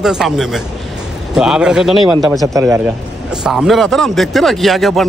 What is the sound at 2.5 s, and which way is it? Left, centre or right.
Speech, centre.